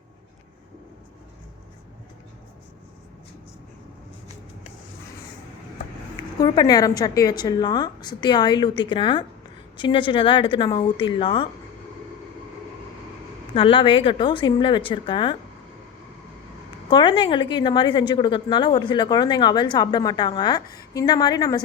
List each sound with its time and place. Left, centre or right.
6.4 s a woman's voice: centre
13.5 s a woman's voice: centre
16.9 s a woman's voice: centre